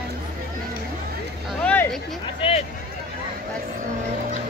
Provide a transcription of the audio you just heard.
नहीं है। और देखिए बस।